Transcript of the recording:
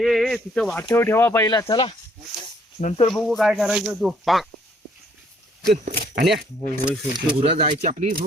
ए, ए, तिथं वाटेवर ठेवा पहिला, चला नंतर बघू काय करायचं तो. आणि होय होय, गुरा जायची आपली.